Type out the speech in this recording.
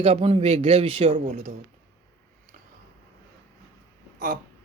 आपण वेगळ्या विषयावर बोलत आहोत.